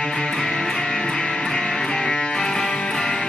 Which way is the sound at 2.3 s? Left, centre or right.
Centre.